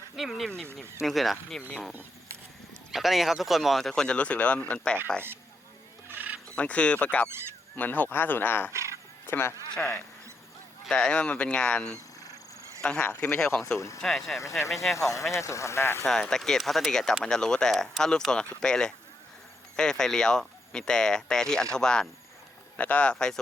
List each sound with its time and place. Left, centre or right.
0.2 s speech: centre
2.9 s speech: centre
6.1 s wild animals: right
6.6 s speech: centre
8.7 s a sound: right
9.2 s speech: left
13.4 s speech: centre
13.7 s speech: left
14.0 s speech: centre
14.9 s speech: left
16.0 s speech: centre